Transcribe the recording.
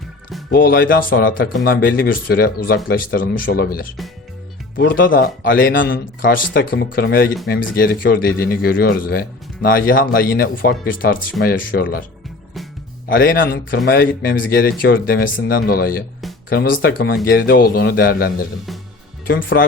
Bu olaydan sonra takımdan belli bir süre uzaklaştırılmış olabilir. Burada da Aleyna'nın karşı takımı kırmaya gitmemiz gerekiyor dediğini görüyoruz ve Nagihan'la yine ufak bir tartışma yaşıyorlar. Aleyna'nın kırmaya gitmemiz gerekiyor demesinden dolayı kırmızı takımın geride olduğunu değerlendirdim. Tüm